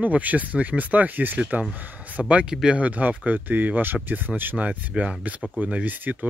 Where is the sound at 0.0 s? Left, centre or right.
Right.